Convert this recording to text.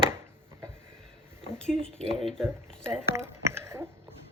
200 TL, 400 TL falan.